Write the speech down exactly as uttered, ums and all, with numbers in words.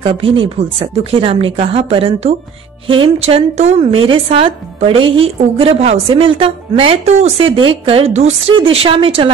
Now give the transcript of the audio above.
कभी नहीं भूल सकता। दुखीराम ने कहा, परंतु हेमचंद तो मेरे साथ बड़े ही उग्र भाव से मिलता, मैं तो उसे देखकर दूसरी दिशा में चला।